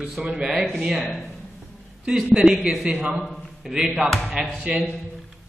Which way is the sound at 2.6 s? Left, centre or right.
Centre.